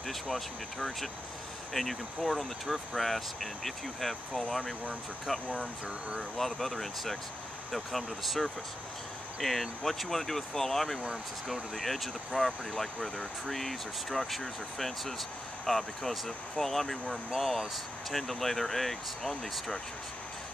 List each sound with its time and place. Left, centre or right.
0.0 s speech: centre
5.5 s speech: right
6.3 s speech: centre